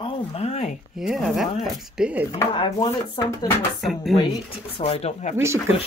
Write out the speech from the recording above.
Oh my. Yeah, that pup's big. Yeah, I wanted something with some weight so I don't have to push.